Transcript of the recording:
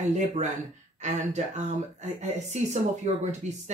A Libran. And I see some of you are going to be